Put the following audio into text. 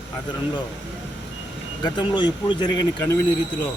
ఆధ్వర్యంలో గతంలో ఎప్పుడు జరగని కనువిని రీతిలో.